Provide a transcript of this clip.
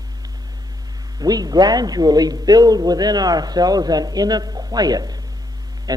We gradually build within ourselves an inner quiet, an